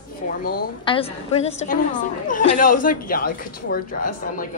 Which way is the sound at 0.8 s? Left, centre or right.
Centre.